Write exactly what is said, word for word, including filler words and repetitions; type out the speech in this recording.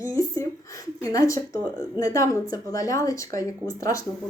Вісім. І начебто недавно це була лялечка, яку страшно було.